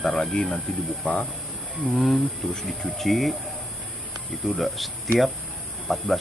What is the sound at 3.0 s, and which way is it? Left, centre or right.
Speech, centre.